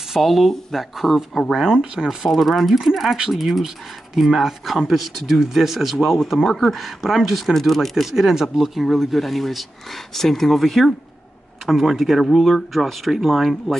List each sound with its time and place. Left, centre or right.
0.2 s speech: centre
1.7 s speech: centre
2.0 s speech: centre
6.0 s speech: centre